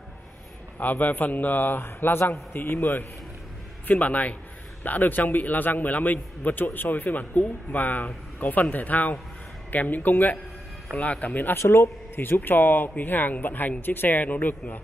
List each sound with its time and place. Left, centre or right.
0.7 s a man's voice: left
11.5 s a man's voice: left